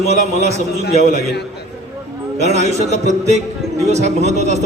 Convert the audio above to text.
तुम्हाला मला समजून घ्यावं लागेल, कारण आयुष्यातला प्रत्येक दिवस हा महत्त्वाचा असतो.